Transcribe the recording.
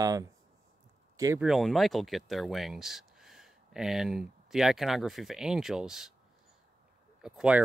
Gabriel and Michael get their wings, and the iconography of angels acquire